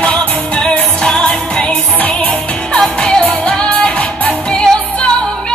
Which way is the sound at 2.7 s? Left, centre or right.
Centre.